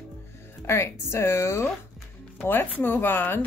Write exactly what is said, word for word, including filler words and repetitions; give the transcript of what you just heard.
All right, so let's move on.